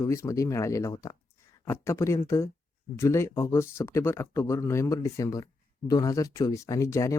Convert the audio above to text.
24मध्ये मिळालेला होता. आत्तापर्यंत जुलै, August, September, October, November, December 2024 आणि जानेवारी.